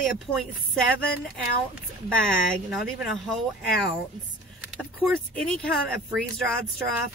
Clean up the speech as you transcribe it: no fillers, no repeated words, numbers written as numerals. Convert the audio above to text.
A 0.7 ounce bag, not even a whole ounce. Of course, any kind of freeze-dried stuff.